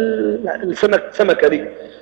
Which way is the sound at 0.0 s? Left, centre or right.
Centre.